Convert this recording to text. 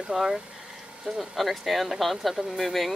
The car doesn't understand the concept of moving.